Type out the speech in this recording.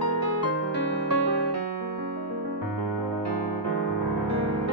(no speech)